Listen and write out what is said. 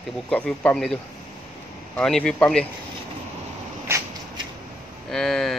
Kita buka fuel pump dia tu. Ha, ni fuel pump dia.